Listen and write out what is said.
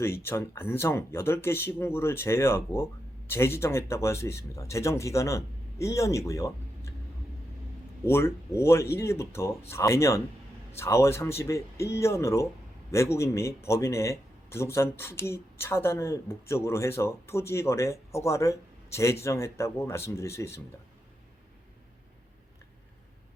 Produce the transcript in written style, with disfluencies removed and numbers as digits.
이천, 안성 8개 시군구를 제외하고 재지정했다고 할 수 있습니다. 재정 기간은 1년이고요. 올 5월 1일부터 내년 4월 30일 1년으로 외국인 및 법인의 부동산 투기 차단을 목적으로 해서 토지거래 허가를 재지정했다고 말씀드릴 수 있습니다.